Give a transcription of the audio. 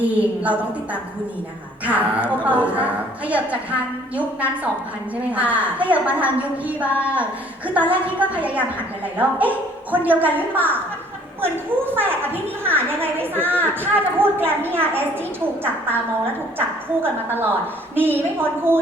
ริง เราต้องติดตามคู่นี้นะคะ ค่ะ ครับ โอปอลคะ ครับ ขยับจากทางยุคนั้น 2000 ใช่ไหมคะ ค่ะ ขยับมาทางยุคพี่บ้าง คือตอนแรกพี่ก็พยายามหันหลายๆรอบ เอ๊ะ คนเดียวกันหรือเปล่า เหมือนคู่แฝดอภินิหารยังไงไม่ทราบ ถ้าจะพูดแกรมมี่ RS ที่ถูกจับตามองและถูกจับคู่กันมาตลอดหนีไม่พ้นคู่